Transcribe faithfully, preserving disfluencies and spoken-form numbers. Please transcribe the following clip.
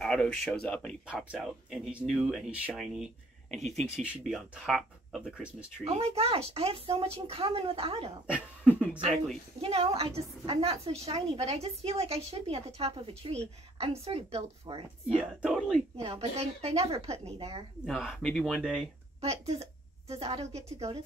Otto shows up and he pops out, and he's new and he's shiny, and he thinks he should be on top of the Christmas tree. Oh my gosh, I have so much in common with Otto. Exactly. I'm, you know, I just, I'm not so shiny, but I just feel like I should be at the top of a tree. I'm sort of built for it. So, Yeah, totally. You know, but they, they never put me there. Uh, maybe one day. But does, does Otto get to go to